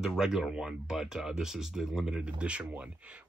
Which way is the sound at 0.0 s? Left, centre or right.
Centre.